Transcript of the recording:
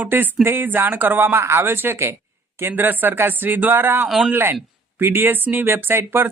નોટિસથી જાણ કરવામાં આવે છે કે કેન્દ્ર સરકાર શ્રી દ્વારા ઓનલાઈન પીડીએસની વેબસાઇટ પર.